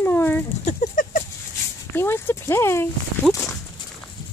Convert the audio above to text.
More. He wants to play. Oops.